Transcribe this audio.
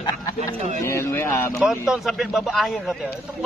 Ya, WA, Bang. Tonton sampai babak akhir katanya. Itu.